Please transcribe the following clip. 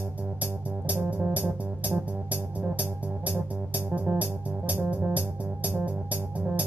(no speech)